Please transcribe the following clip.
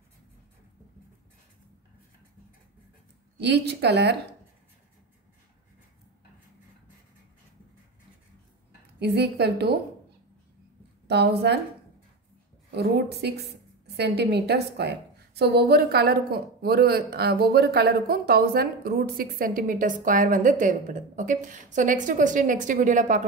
Each color is equal to 1000 root 6 centimeter square. So ஒவ்வொரு கலருக்கும் 1000 root 6 centimeter square வந்து தேவைப்படுது. Okay, so next question next வீடியோவில் பார்க்கலாம்.